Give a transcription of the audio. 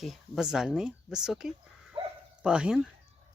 Базальний високий пагін.